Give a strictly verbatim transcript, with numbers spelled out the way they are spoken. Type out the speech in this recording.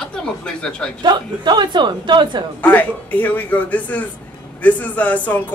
I think I'm gonna blaze that track just for you. Throw, throw it to him. Throw it to him. All right, here we go. This is this is a song called.